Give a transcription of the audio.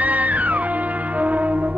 (no speech)